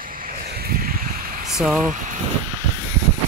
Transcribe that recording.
So.